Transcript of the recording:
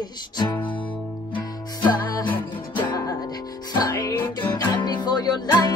Find God before your life.